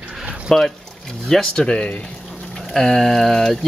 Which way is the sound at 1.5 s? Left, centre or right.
Centre.